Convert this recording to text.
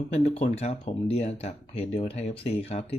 เพื่อนๆทุกคนครับ ผมเดียจากเพจเดียวไทย FC ครับที่